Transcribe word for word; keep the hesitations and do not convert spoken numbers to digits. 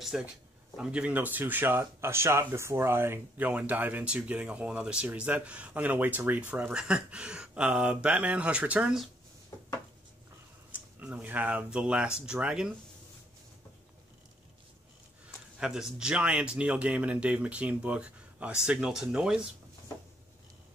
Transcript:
Stick. I'm giving those two shot a shot before I go and dive into getting a whole another series that I'm gonna wait to read forever. uh, Batman Hush Returns. And then we have The Last Dragon. Have this giant Neil Gaiman and Dave McKean book, uh, Signal to Noise.